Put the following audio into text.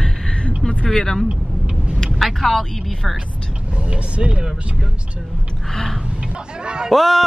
Let's go get them. I call Evie first. Well, we'll see whoever she goes to. Whoa!